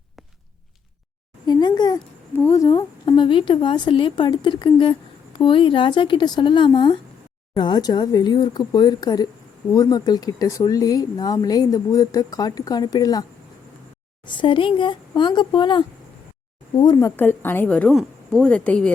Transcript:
என்னங்க, பூதம் நம்ம வீட்டு வாசல்லே படுத்திருக்குங்க. போய் ராஜா கிட்ட சொல்லலாமா? ராஜா வெளியூருக்கு போயிருக்காரு. ஊர் மக்கள் கிட்ட சொல்லி நாமளே இந்த பூதத்தை காட்டுக்கு அனுப்பிடலாம். சரிங்க, வாங்க போலாம். ஊர் மக்கள் அனைவரும் பூதத்தை.